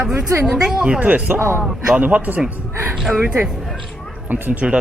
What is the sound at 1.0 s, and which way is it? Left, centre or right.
Speech, right.